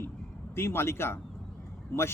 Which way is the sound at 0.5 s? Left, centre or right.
Left.